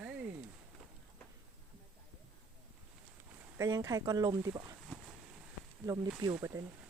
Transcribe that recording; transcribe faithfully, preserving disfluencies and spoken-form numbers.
ก็ยังใครก่อนลมที่บ่ ลมที่ปิวไปเดี๋ยวนี้